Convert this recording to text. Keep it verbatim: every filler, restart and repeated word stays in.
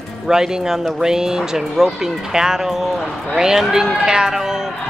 Riding on the range and roping cattle and branding cattle.